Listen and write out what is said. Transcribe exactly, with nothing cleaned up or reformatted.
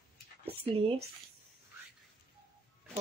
Sleeves.